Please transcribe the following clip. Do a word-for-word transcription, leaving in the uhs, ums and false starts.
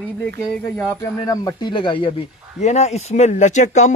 लेके आएगा। यहाँ पे हमने ना मट्टी लगाई अभी, ये ना इसमें लचक कम।